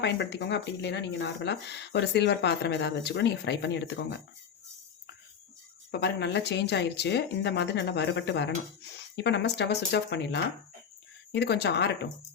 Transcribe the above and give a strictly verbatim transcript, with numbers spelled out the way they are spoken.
பயன்படுத்திக்கோங்க. அப்படி இல்லைன்னா நீங்கள் நார்மலாக ஒரு சில்வர் பாத்திரம் ஏதாவது வச்சு கூட நீங்கள் ஃப்ரை பண்ணி எடுத்துக்கோங்க. இப்போ பாருங்கள், நல்லா சேஞ்ச் ஆயிடுச்சு. இந்த மாதிரி நல்லா வறுபட்டு வரணும். இப்போ நம்ம ஸ்டவ்வை சுவிட்ச் ஆஃப் பண்ணிடலாம். இது கொஞ்சம் ஆறட்டும்.